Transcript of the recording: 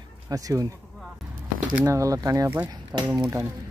ଆସିବନି। ଜେନା ଗଲା ଟାଣିବା ପାଇଁ, ତାପରେ ମୁଁ ଟାଣି।